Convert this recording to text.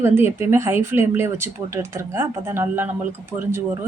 வந்து எப்பயுமே ஹை ஃப்ளேம்லேயே வச்சு போட்டு எடுத்துருங்க. அப்போ தான் நல்லா நம்மளுக்கு பொரிஞ்சு வரும்.